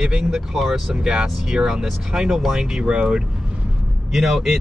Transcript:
Giving the car some gas here on this kind of windy road. You know, it